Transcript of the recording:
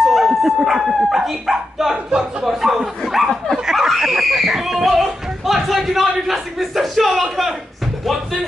Souls. The deep, dark parts of our souls. Oh, I like you now you're dressing Mr. Sherlock Holmes. Watson.